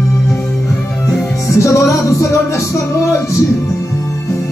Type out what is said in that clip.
Seja adorado, Senhor, nesta noite.